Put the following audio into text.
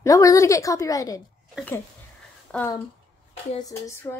No, we're gonna get copyrighted. Okay. Here's this right.